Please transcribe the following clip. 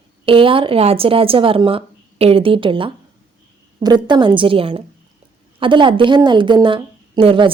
AR Raja Raja Varma എഴുതിയിട്ടുള്ള വൃത്തമഞ്ജരിയാണ്. അതിൽ അദ്ദേഹം നൽകുന്ന നിർവചനം.